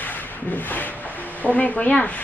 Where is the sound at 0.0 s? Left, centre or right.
Left.